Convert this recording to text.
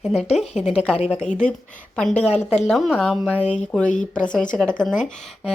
എന്നിട്ട് ഇതിന്റെ കറി വെക്കാം. ഇത് പണ്ട് കാലത്തെല്ലാം ഈ പ്രസവിച്ച് കിടക്കുന്ന.